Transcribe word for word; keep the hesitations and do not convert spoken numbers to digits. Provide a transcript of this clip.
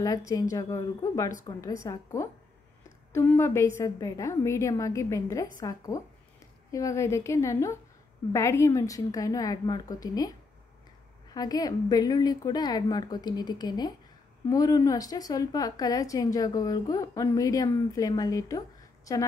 Colour change ಆಗೋವರೆಗೂ ಬಾಡಿಸ್ಕೊಂಡ್ರೆ ಸಾಕು. ತುಂಬ ಬೇಯಿಸೋದು ಬೇಡ, ಮೀಡಿಯಮ್ ಆಗಿ ಬೆಂದರೆ ಸಾಕು. ಇವಾಗ ಇದಕ್ಕೆ ನಾನು ಬ್ಯಾಡಗಿ ಮೆಣಸಿನ್ಕಾಯಿನೂ ಆ್ಯಡ್ ಮಾಡ್ಕೋತೀನಿ, ಹಾಗೆ ಬೆಳ್ಳುಳ್ಳಿ ಕೂಡ ಆ್ಯಡ್ ಮಾಡ್ಕೋತೀನಿ ಇದಕ್ಕೇ. ಮೂರೂ ಅಷ್ಟೇ ಸ್ವಲ್ಪ ಕಲರ್ ಚೇಂಜ್ ಆಗೋವರೆಗೂ ಒಂದು ಮೀಡಿಯಮ್ ಫ್ಲೇಮಲ್ಲಿಟ್ಟು ಚೆನ್ನಾಗಿ.